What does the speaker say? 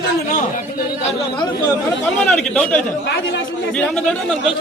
మన కొలమనాడికి డౌట్ అయితే మీరందరూ డౌట్.